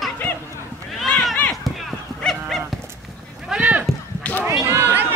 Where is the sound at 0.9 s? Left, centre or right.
Centre.